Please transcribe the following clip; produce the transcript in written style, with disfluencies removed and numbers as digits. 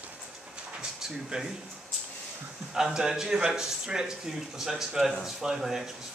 Plus 2b. And g of x is 3x cubed plus x squared plus 5ax plus